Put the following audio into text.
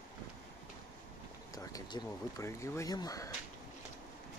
Так, и где мы выпрыгиваем?